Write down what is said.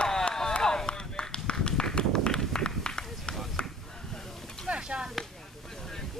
Come on, Sean.